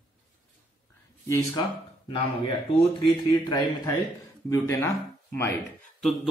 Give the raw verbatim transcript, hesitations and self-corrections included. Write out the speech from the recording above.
ये इसका नाम हो गया two three three tri methyl butanamide. तो।